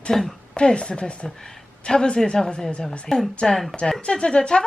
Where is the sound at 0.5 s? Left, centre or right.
Left.